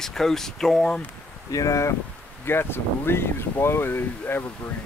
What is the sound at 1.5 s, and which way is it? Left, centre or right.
Speech, left.